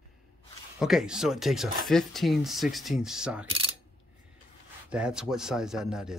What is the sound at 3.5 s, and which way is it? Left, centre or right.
Mechanisms, centre.